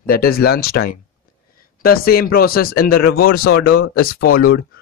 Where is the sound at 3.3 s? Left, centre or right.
Left.